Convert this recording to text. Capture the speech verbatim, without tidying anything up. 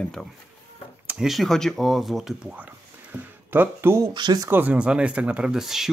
Jeśli chodzi o złoty puchar, to tu wszystko związane jest tak naprawdę z siłą.